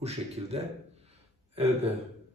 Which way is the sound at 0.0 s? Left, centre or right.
Centre.